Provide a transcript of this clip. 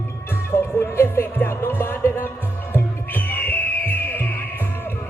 ขอบคุณเอฟเฟกต์จากน้องบาสด้วยครับ